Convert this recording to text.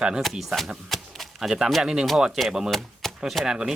การให้สีสันครับ อาจจะตำยากนิดนึงเพราะว่าแจ่บะเมินต้องใช้นานกว่านี้